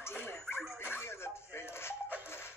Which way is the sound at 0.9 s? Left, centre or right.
Left.